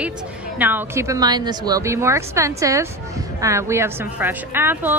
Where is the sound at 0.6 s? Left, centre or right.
Centre.